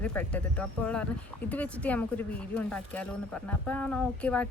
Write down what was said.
പെട്ടത് കേട്ടോ. അപ്പോൾ പറഞ്ഞു ഇത് വെച്ചിട്ട് നമുക്കൊരു വീഡിയോ ഉണ്ടാക്കിയാലോ എന്ന് പറഞ്ഞു. അപ്പോൾ ഞാൻ ഓക്കെ.